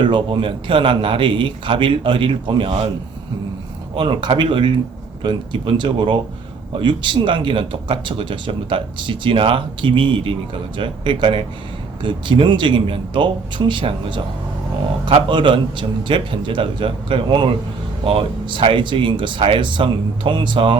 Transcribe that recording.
로 보면 태어난 날이 갑일을일 보면 오늘 갑일을일은 기본적으로 육친관계는 똑같죠, 그죠? 전부 다 지지나 기미일이니까, 그죠? 그러니까 그 기능적인 면도 충실한 거죠. 갑을은 정재 편재다, 그죠? 그러니까 오늘 사회적인 그 사회성, 융통성,